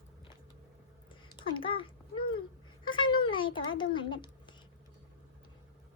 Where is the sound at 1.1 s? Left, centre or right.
Left.